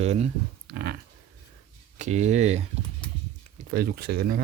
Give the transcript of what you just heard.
น โอเค ปิดไฟฉุกเฉินนะครั